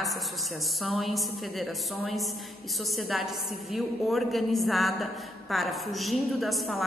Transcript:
Associações, federações e sociedade civil organizada para, fugindo das